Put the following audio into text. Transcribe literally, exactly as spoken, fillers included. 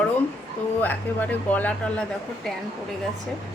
গরম তো একেবারে গলা টলা দেখো ট্যান পড়ে গেছে।